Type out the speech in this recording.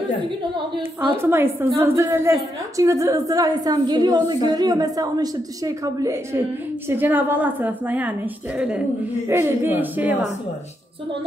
Gün onu alıyorsun. 6 Mayıs'ta Hızır Aleyhisselam. Çünkü Hızır Aleyhisselam geliyor, onu görüyor mesela, onu işte şey kabul şey işte Cenab-ı Allah tarafından yani işte öyle bir şey var. Duası var işte. Sonra onu